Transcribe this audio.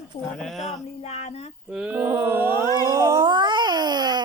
ผัวจอมลีลานะ โอ้ย